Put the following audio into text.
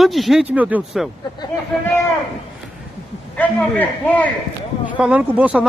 De gente, meu Deus do céu. Bolsonaro! É uma vergonha! Falando com o Bolsonaro.